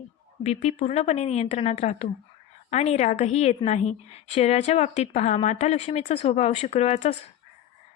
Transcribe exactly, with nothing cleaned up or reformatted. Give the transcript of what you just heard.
बी P पूर्णपणे नियंत्रणात राहतो आणि रागही येत नाही. शरीराच्या बाबतीत पहा, माता लक्ष्मीचा स्वभाव शुक्रवारचा.